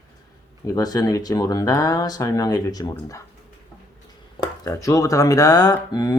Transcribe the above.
이것은 일지 모른다. 설명해 줄지 모른다. 자, 주어부터 갑니다.